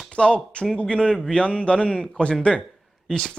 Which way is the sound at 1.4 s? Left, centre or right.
Left.